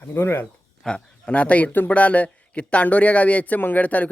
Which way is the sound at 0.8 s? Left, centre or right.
Centre.